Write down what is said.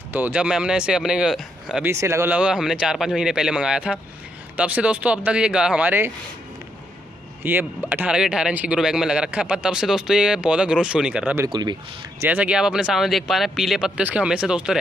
तो जब मैं हमने इसे अपने अभी इसे लगा लगा हमने 4-5 महीने पहले मंगाया था, तब से दोस्तों अब तक ये हमारे ये 18 के 18 इंच की ग्रो बैग में लगा रखा है, पर तब से दोस्तों ये पौधा ग्रोथ शो नहीं कर रहा बिल्कुल भी। जैसा कि आप अपने सामने देख पा रहे हैं, पीले पत्ते इसके हमेशा दोस्तों।